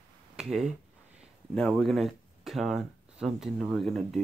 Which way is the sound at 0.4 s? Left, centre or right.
Centre.